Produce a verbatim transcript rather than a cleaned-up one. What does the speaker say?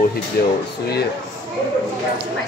翕著媠的。